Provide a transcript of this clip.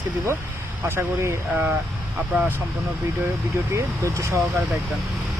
দিব। আশা করি আপনারা সম্পূর্ণ ভিডিওটি ধৈর্য সহকারে দেখবেন।